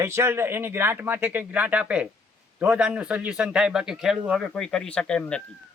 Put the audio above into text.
Special એની ગ્રાન્ટમાંથી કંઈક grant આપે તો જ આનું સોલ્યુશન થાય, બાકી ખેડૂત હવે કોઈ કરી શકે એમ નથી.